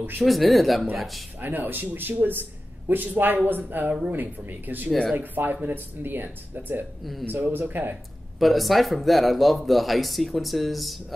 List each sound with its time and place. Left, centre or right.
0.2 s speech: centre
1.4 s speech: right
8.4 s speech: centre